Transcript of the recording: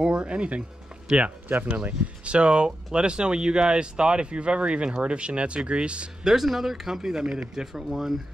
Or anything. Yeah, definitely. So let us know what you guys thought, if you've ever even heard of Shin-Etsu grease. There's another company that made a different one.